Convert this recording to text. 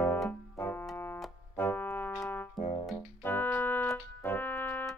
(no speech)